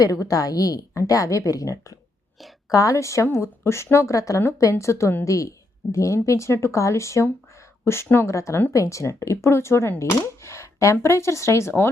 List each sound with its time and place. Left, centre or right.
0.0 s a woman's voice: left